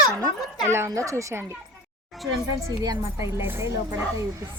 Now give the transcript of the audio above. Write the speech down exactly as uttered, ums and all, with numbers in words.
ఎలా ఉందో చూసేయండి. చూడండి ఫ్రెండ్స్, ఇది అనమాట ఇల్లు అయితే. లోపలైతే చూపిస్తాను.